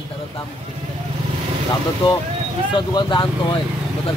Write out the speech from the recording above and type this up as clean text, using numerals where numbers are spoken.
তারা দাম বেশি। আমরা তো খুচরা দোকান আনতে হয়, আমরা।